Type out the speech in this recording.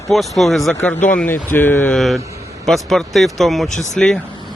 Послуги закордонні, паспорти в тому числі.